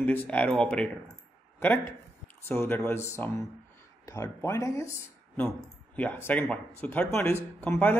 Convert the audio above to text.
This arrow operator, correct? So that was some third point, I guess. No, yeah, second point. So third point is compiler.